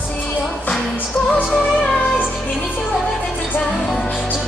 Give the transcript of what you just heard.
See your face, close my eyes, and if you ever take the time to.